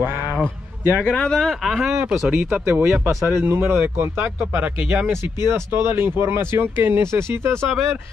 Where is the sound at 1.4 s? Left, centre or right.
Centre.